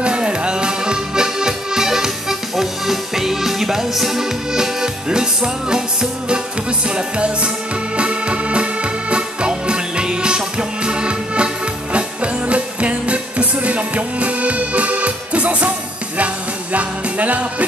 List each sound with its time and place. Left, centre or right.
0.0 s accordion: right
6.9 s music: right
16.7 s music: right